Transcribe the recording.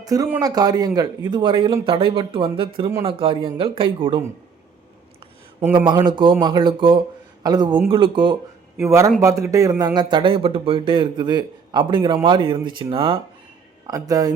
திருமண காரியங்கள் இதுவரையிலும் தடைபட்டு வந்த திருமண காரியங்கள் கைகூடும். உங்கள் மகனுக்கோ மகளுக்கோ அல்லது உங்களுக்கோ வரன் பார்த்துக்கிட்டே இருந்தாங்க, தடையப்பட்டு போயிட்டே இருக்குது அப்படிங்கிற மாதிரி இருந்துச்சுன்னா அந்த.